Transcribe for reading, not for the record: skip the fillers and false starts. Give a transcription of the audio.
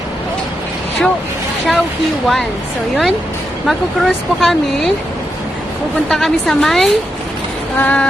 Shau Kei Wan. So, yun. Magko-cruise po kami. Pupunta kami sa may